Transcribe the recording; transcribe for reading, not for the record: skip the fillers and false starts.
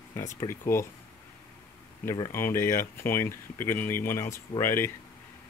That's pretty cool. Never owned a coin bigger than the 1 ounce variety.